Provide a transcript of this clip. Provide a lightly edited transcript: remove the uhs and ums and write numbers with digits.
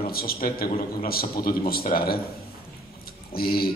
Non sospetta è quello che uno ha saputo dimostrare. E